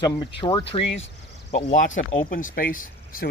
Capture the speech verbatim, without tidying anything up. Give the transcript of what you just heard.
Some mature trees, but lots of open space. So